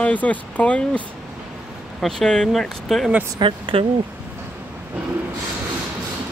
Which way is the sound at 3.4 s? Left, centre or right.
Right.